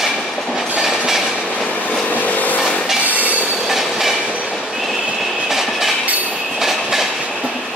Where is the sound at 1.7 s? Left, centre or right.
Left.